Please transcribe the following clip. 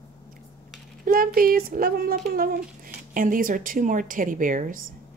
Love these. Love them, love them, love them. And these are two more teddy bears.